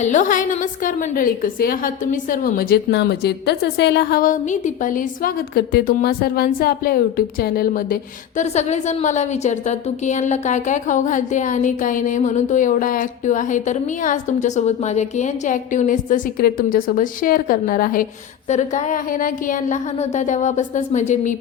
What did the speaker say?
Hello, हाय, नमस्कार मंडळी, कसे आहात तुम्ही सर्व? मजेत ना? मजेतच असायला हवं. मी दीपाली स्वागत करते तुम्हा सर्वांचं आपल्या यूट्यूब चॅनलमध्ये. तर सगळेजण मला विचारतात, तू कियानला काय काय खाऊ घालते आणि काय नाही, म्हणून तो एवढा ॲक्टिव्ह आहे. तर मी आज तुमच्यासोबत माझ्या कियानच्या ॲक्टिव्हनेसचं सिक्रेट तुमच्यासोबत शेअर करणार आहे. तर काय आहे ना, कियान लहान होता तेव्हापासूनच म्हणजे मी